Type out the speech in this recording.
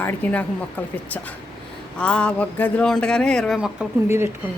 ఆడికి నాకు మొక్కలు పిచ్చ. ఆ ఒక గదిలో ఉండగానే 20 మొక్కలు కుండీలు పెట్టుకున్నాను.